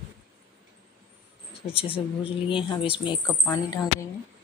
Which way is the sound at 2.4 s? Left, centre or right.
Left.